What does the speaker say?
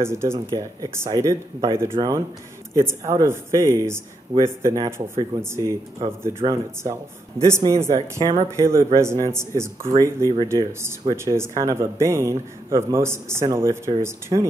It doesn't get excited by the drone. It's out of phase with the natural frequency of the drone itself. This means that camera payload resonance is greatly reduced, which is kind of a bane of most Cinelifters tuning.